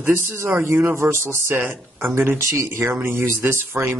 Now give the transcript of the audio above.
This is our universal set. I'm going to cheat here. I'm going to use this frame.